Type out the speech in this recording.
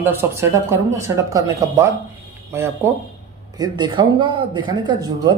अंदर सब सेटअप करूंगा। सेटअप करने के बाद मैं आपको फिर दिखाऊंगा, दिखाने का जरूरत।